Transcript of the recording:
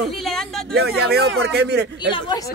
Si le dan dos Ya veo por qué, mire. Y la bolsa.